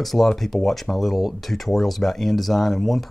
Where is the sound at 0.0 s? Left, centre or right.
Centre.